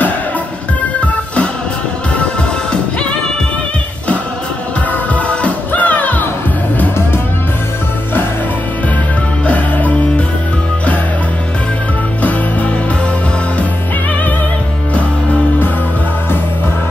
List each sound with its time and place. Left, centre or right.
5.1 s music: left
9.5 s music: left